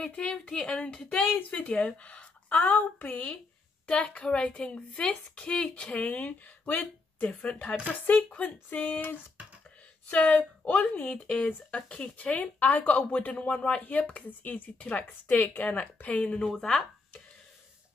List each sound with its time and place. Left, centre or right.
0.0 s a woman's voice: centre
8.0 s speech: left
10.0 s speech: left